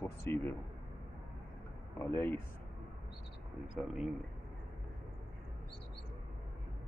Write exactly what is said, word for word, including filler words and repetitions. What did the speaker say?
Possível. Olha isso. Coisa linda.